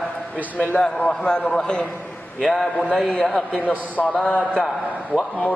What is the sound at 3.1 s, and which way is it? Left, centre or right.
A man's voice, left.